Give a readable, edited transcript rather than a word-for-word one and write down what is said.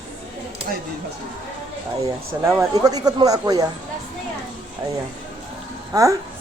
Ay, di na sir. Ayan, salamat. Ikot-ikot mo nga, kuya. Last na yan. Ayan. Ha?